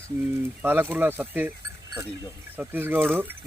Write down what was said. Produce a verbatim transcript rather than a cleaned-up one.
Palakurla Satti Satish Goud.